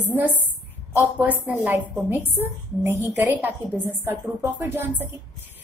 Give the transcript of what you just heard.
Business और personal life को mix नहीं करें ताकि बिजनेस का ट्रू प्रॉफिट जान सके।